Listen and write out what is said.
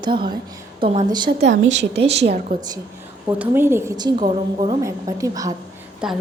হয় তোমাদের সাথে আমি সেটাই শেয়ার করছি। প্রথমেই রেখেছি গরম গরম এক বাটি ভাত, তার।